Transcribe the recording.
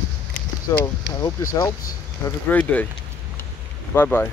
So I hope this helps. Have a great day. Bye bye.